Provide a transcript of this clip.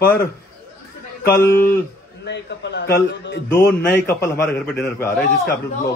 पर कल दो नए कपल हमारे घर पे डिनर पे आ रहे हैं, जिसका आप लोग।